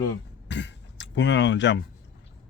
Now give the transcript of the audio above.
보면 진짜.